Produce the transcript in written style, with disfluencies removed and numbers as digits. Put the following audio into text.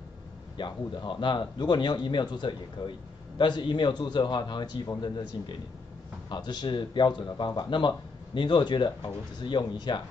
雅虎的哈。那如果你用 email 注册也可以，但是 email 注册的话，它会寄封认证信给你。好，这是标准的方法。那么您如果觉得啊，我只是用一下。